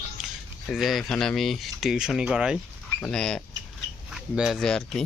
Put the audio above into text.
এই যে এখানে আমি টিউশনি করাই, মানে ব্যাজে আর কি।